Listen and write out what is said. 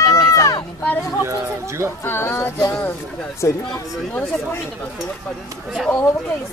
Ah, ya. ¿Serio? No, no se puede. Ojo porque.